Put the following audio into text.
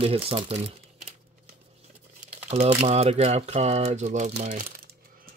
To hit something. I love my autograph cards. I love my